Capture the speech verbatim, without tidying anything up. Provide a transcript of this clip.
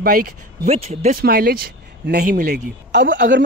Bike with this mileage नहीं मिलेगी। अब अगर मैं।